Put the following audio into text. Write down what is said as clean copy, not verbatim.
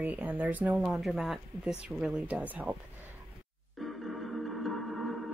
And there's no laundromat, this really does help.